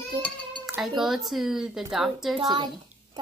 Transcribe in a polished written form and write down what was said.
I go to the doctor today.